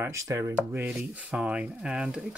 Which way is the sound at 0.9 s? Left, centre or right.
Centre.